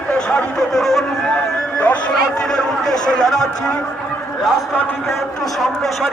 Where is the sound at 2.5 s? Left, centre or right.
Centre.